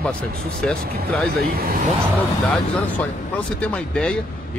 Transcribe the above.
Bastante sucesso, que traz aí um monte de novidades. Olha só, para você ter uma ideia,